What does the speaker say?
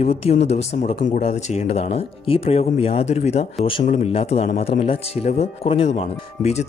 21 ദിവസം മുടക്കം കൂടാതെ ചെയ്യേണ്ടതാണ്. ഈ പ്രയോഗം യാതൊരുവിധ ദോഷങ്ങളും ഇല്ലാത്തതാണ്. മാത്രമല്ല ചിലവ് കുറഞ്ഞതുമാണ്. ബീജ